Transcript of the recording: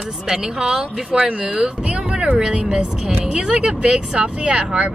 A spending haul before I move. I think I'm gonna really miss Kang. He's like a big softie at heart.